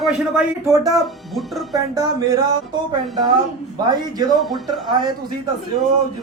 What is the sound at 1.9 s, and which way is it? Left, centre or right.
Speech, centre.